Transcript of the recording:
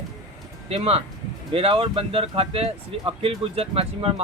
તેમાં વેરાવળ બંદર ખાતે શ્રી અખિલ ગુજરાત માછીમાર.